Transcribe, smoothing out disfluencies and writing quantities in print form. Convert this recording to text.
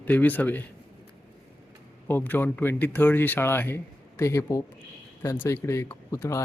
23वे pope John 23 जी शाळा आहे ते हे पोप, त्यांचा इकडे एक पुतळा.